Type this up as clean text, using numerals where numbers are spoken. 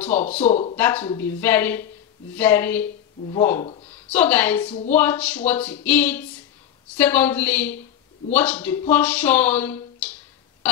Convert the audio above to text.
Top. So that will be very, very wrong. So guys, watch what you eat. Secondly, watch the portion.